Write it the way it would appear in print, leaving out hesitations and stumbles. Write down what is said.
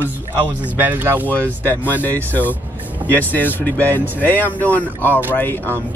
I was as bad as I was that Monday, so yesterday was pretty bad, and today I'm doing all right. I'm